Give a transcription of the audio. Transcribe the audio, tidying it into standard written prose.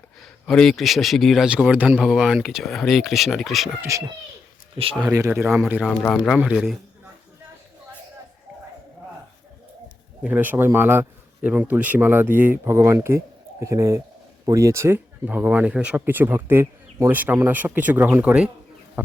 হরে কৃষ্ণ। শ্রী গিরিরাজ গোবর্ধন ভগবান কি জয়। হরে কৃষ্ণ হরে কৃষ্ণ কৃষ্ণ কৃষ্ণ হরে হরে, হরে রাম হরে রাম রাম রাম হরে হরে। এখানে সবাই মালা এবং তুলসী মালা দিয়ে ভগবানকে এখানে পরিয়েছে। ভগবান এখানে সব কিছু ভক্তের মনস্কামনা সব কিছু গ্রহণ করে।